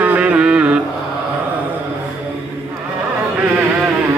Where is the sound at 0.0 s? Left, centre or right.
Centre.